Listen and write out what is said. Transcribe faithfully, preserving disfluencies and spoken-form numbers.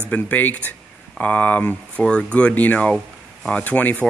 Been baked um, for a good, you know, uh, twenty-four.